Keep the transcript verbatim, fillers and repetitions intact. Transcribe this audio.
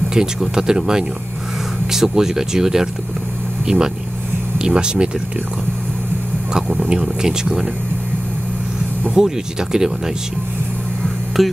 建築を建てる前には基礎工事が重要であるということを今に戒めてるというか、過去の日本の建築がね、法隆寺だけではないし。という。